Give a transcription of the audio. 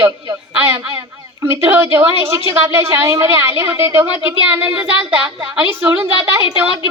मित्र, जेव्हा हे शिक्षक आपल्या शाळेमध्ये आले होते तेव्हा किती आनंद झालता आणि सोडून जात आहे तेव्हा.